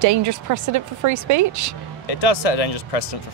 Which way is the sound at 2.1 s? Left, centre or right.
Left.